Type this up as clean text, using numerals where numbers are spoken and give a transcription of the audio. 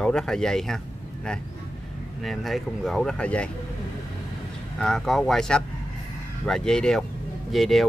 Gỗ rất là dày ha. Đây, anh em thấy khung gỗ rất là dày, có quai sách và dây đeo. Dây đeo.